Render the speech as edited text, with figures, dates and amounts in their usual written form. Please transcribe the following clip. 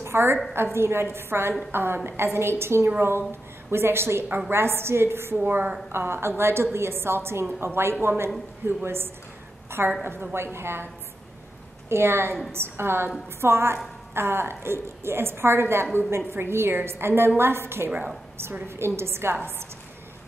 Part of the United Front as an 18-year-old, was actually arrested for allegedly assaulting a white woman who was part of the White Hats, and fought as part of that movement for years, and then left Cairo, sort of in disgust.